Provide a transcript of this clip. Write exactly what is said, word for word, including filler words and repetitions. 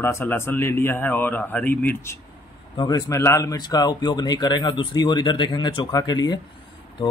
थोड़ा सा लहसुन ले लिया है और हरी मिर्च, क्योंकि इसमें लाल मिर्च का उपयोग नहीं करेंगे। दूसरी ओर इधर देखेंगे चोखा के लिए। तो।